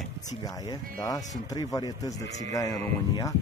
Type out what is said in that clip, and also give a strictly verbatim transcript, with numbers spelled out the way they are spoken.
Țigaie, da? Sunt trei varietăți de țigaie în România.